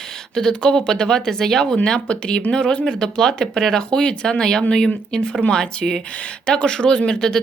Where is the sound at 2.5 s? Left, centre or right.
Left.